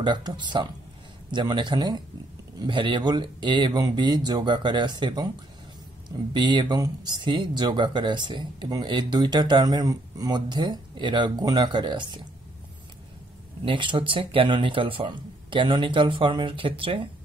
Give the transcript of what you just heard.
Product of sum. যেমন এখানে variable এ এবং বি যোগ আকারে আছে এবং বি এবং সি যোগ আকারে আছে এবং এই দুইটা টার্মের মধ্যে এরা গুণ আকারে আছে। নেক্সট হচ্ছে canonical form. Canonical ফর্মের ক্ষেত্রে